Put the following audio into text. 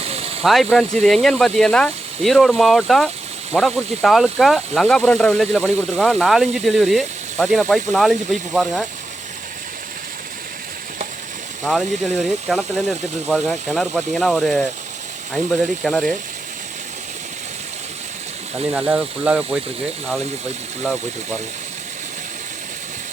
Hi friends, இது எங்கேன்னு பார்த்தீங்கன்னா ஈரோடு மாவட்டம் மொடக்குறிச்சி தாலுக்கா லங்காபுரன்ற வில்லேஜில் பண்ணி கொடுத்துருக்கோம். 4 இன்ச்சு டெலிவரி. பார்த்தீங்கன்னா pipe 4 inch pipe பாருங்கள். 4 இன்ச்சு டெலிவரி கிணத்துலேருந்து எடுத்துகிட்டு இருக்கு பாருங்கள். கிணறு பார்த்தீங்கன்னா ஒரு 50 அடி கிணறு. தண்ணி நல்லாவே ஃபுல்லாகவே போயிட்டுருக்கு. 4 இன்ச்சு பைப்பு ஃபுல்லாகவே போயிட்டுருக்கு பாருங்கள்.